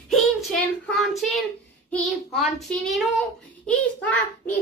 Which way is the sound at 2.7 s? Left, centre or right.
Centre.